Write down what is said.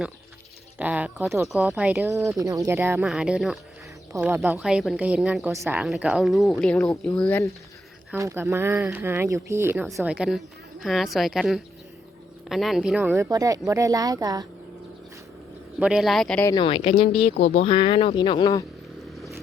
เนาะ ก็ขอโทษขออภัยเด้อพี่น้องอย่าด่ามาเด้อเนาะเพราะว่าเบาไข่เพิ่นก็เห็นงานก่อสร้างแล้วก็เอาลูกเลี้ยงลูกอยู่เฮือน เฮาก็มาหาอยู่พี่เนาะซอยกันหาซอยกัน อันนั้นพี่น้องเอ้ยพอได้บ่ได้หลายก็ได้หน่อยก็ยังดีกว่าบ่หาเนาะพี่น้องเนาะ